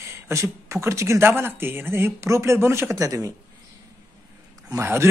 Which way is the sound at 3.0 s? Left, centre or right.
Right.